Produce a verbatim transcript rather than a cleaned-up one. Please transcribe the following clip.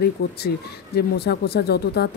করছি যে মোছা কোছা যত তাড়াতাড়ি।